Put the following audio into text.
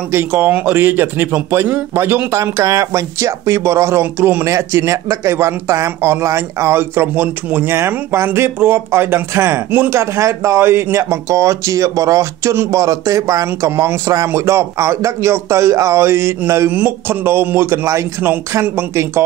កេងកងរាជធានីភ្នំពេញ។ បើយោងតាមការបញ្ជាក់ពីបុរសរងគ្រោះម្នាក់ជាអ្នកដឹកអីវ៉ាន់តាមអនឡាញឲ្យក្រុមហ៊ុនឈ្មោះញ៉ាម បានរៀបរាប់ឲ្យដឹងថា មុនកើតហេតុដោយអ្នកបង្កជាបុរសជនបរទេសបានកំងស្រាមួយដបឲ្យដឹកយកទៅឲ្យនៅមុខខុនដូមួយកន្លែងក្នុងខណ្ឌបឹងកេងក